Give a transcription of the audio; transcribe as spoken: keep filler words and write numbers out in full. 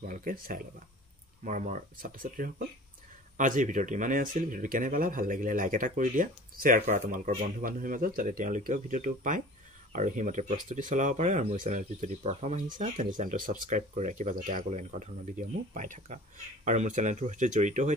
তোমালোকে চাই ল'বা। মৰমৰ ছাত্ৰ ছাত্ৰীসকল, আজিৰ ভিডিঅ'টো ইমানেই আছিল। ভিডিঅ'টো কেনে পালা? ভাল লাগিলে লাইক এটা কৰি দিয়া, শ্বেয়াৰ কৰা তোমালোকৰ বন্ধু বান্ধৱীৰ মাজত, যাতে তেওঁলোকেও ভিডিঅ'টো পায় আৰু সেইমতে প্ৰস্তুতি চলাব পাৰে। আৰু মোৰ চেনেলটো যদি প্ৰথম আহিছা, তেন্তে চেনেলটো ছাবস্ক্ৰাইব কৰি ৰাখিবা, যাতে আগলৈ এনেকুৱা ধৰণৰ ভিডিঅ'সমূহ পাই থাকা আৰু মোৰ চেনেলটোৰ সৈতে জড়িত হৈ।